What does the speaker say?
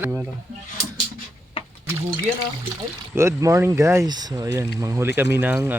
Gibugi ano? Good morning guys. So ayan, manghuli kami ng